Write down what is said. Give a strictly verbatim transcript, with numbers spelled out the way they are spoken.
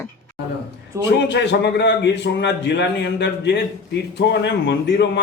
શું છે સમગ્ર ગીર સોમનાથ જિલ્લાની અંદર જે તીર્થો અને મંદિરોમાં?